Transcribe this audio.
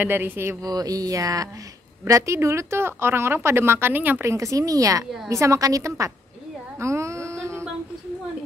Dari si ibu, iya. Berarti dulu tuh orang-orang pada makannya nyamperin ke sini ya? Iya. Bisa makan di tempat? Iya. Oh. Dulu kan di bangku semua nih.